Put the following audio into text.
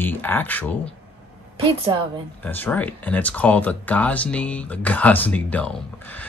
The actual pizza oven. That's right. And it's called the Gozney Dome.